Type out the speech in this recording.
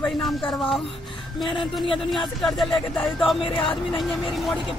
भाई नाम करवाओ। मैंने दुनिया दुनिया से कर्जा लेके दे दो, मेरे आदमी नहीं है, मेरी मोड़ी के।